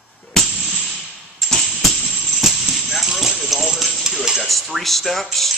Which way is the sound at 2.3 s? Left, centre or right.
Centre.